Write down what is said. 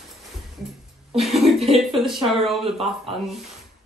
We paid for the shower over the bath and.